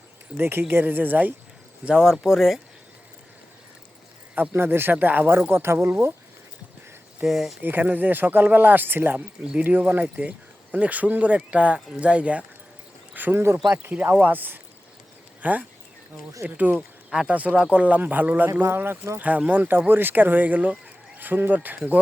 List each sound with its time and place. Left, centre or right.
0.3 s speech: right
1.8 s speech: centre
2.2 s speech: centre
4.4 s speech: right
5.5 s speech: right
7.3 s speech: centre
7.6 s speech: right
9.4 s speech: centre
9.6 s speech: right
13.3 s speech: right
13.9 s speech: right
18.6 s speech: right
19.2 s speech: right